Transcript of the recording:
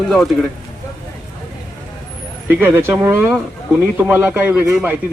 जाऊ तिकडे. ठीक आहे. त्याच्यामुळं कुणी तुम्हाला काही वेगळी माहिती.